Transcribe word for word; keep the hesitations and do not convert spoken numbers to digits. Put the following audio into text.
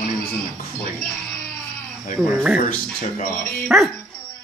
When he was in the crate. Like when it first took off.